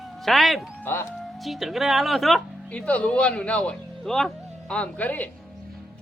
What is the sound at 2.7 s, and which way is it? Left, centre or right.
A man's voice, centre.